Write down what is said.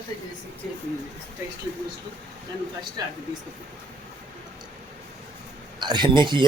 చేసి చేపి టెస్టులు గూస్టులు నన్ను ఫస్ట్ అటు తీసుకుపో. అరే నీకు.